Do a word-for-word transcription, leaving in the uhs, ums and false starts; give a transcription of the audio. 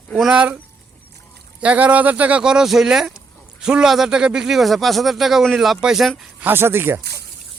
ওনার এগারো হাজার টাকা খরচ হইলে ষোলো হাজার টাকা বিক্রি করছে, পাঁচ হাজার টাকা উনি লাভ পাইছেন হাঁসা থেকে।